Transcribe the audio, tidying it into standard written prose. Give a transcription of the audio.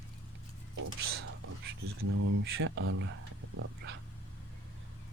Ups, obślizgnęło mi się, ale dobra.